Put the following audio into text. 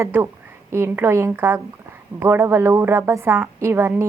వద్దు. ఇంట్లో ఇంకా గొడవలు, రభస ఇవన్నీ.